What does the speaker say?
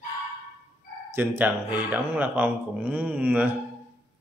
Trên trần thì đóng la phong cũng.